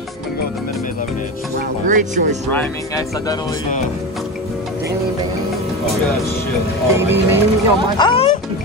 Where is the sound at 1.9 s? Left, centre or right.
Right.